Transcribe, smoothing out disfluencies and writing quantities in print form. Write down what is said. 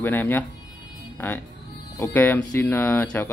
Bên em nhé. Đấy. Ok, em xin chào.